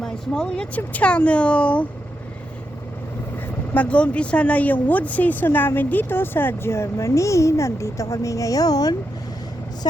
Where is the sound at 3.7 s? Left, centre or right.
Left.